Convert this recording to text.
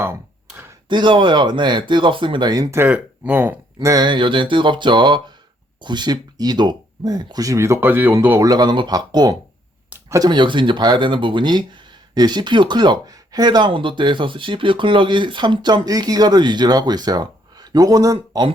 뜨거워요. 네, 뜨겁습니다. 인텔, 뭐, 네, 여전히 뜨겁죠. 92도. 네, 92도까지 온도가 올라가는 걸 봤고, 하지만 여기서 이제 봐야 되는 부분이, 예, CPU clock. 해당 온도대에서 CPU clock이 3.1기가를 유지를 하고 있어요. 요거는